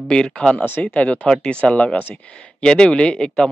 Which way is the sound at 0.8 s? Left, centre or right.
Left.